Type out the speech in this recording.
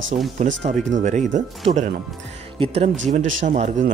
പുനഃസ്ഥാപിക്കുന്നതുവരെ ഇത് തുടരണം. ഇത്തരം ജീവൻ രക്ഷാ മാർഗങ്ങൾ.